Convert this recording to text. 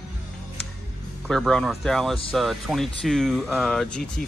Clear Brow North Dallas, 22 GT.